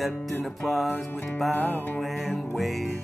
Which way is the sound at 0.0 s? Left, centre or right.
Centre.